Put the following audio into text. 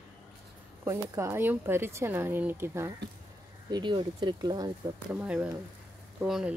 கொஞ்சம் காயும் பறித்தேன் நான் இன்றைக்கி தான். வீடியோ எடுத்துருக்கலாம், அதுக்கப்புறமா தோணலை.